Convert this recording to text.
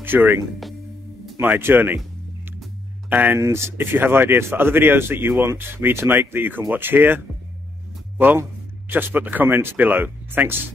during my journey. And if you have ideas for other videos that you want me to make that you can watch here, well, just put the comments below. Thanks.